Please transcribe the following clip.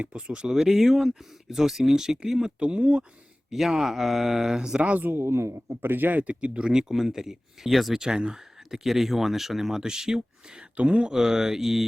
Посушливий регіон, зовсім інший клімат, тому я зразу, ну, упереджаю такі дурні коментарі. Є, звичайно, такі регіони, що нема дощів, тому і.